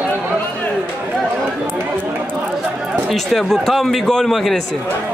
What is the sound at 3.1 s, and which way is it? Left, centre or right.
A man's voice, centre.